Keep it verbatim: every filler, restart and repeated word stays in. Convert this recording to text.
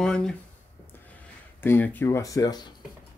Tem aqui o acesso.